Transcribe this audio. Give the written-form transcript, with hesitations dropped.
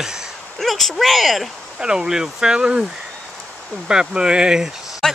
Looks red. Hello, little fella. Don't bite my ass.